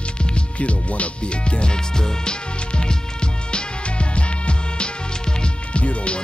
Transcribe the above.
You don't wanna be a gangster. You don't wanna.